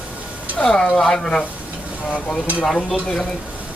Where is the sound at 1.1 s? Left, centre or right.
Centre.